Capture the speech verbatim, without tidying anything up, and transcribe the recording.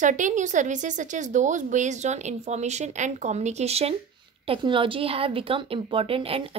Certain new services such as those based on information and communication technology have become important and